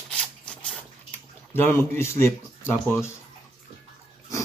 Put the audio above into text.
Dami mag-sleep. Tapos,